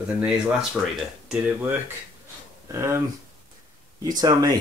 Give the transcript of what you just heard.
With a nasal aspirator. Did it work? You tell me.